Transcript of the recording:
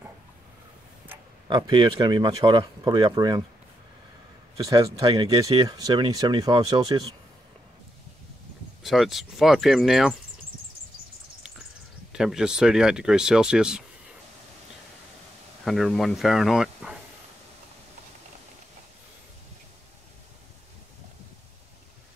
Up here it's going to be much hotter, probably up around, just hasn't taken a guess here, 70, 75 Celsius. So it's 5 p.m. now. Temperature's 38 degrees Celsius, 101 Fahrenheit.